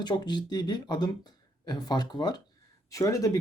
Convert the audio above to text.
Çok ciddi bir adım farkı var. Şöyle de bir